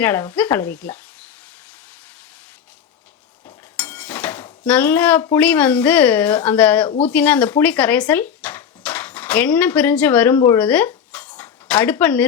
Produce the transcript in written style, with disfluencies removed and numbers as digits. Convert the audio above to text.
அளவுக்கு கலரிக்கலாம். நல்லா புளி வந்து அந்த ஊற்றின அந்த புளி கரைசல் எண்ணெய் பிரிஞ்சு வரும்பொழுது அடுப்பை